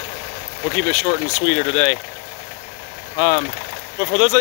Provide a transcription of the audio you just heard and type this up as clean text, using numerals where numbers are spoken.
We'll keep it short and sweeter today. But for those